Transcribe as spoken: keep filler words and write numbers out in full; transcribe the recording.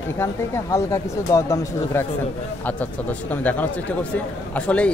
এখান থেকে হালকা কিছু দরদামের সুযোগ রাখছেন। আচ্ছা আচ্ছা দর্শক, আমি দেখানোর চেষ্টা করছি। আসলে।